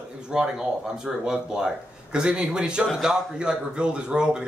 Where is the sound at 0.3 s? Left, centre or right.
Centre.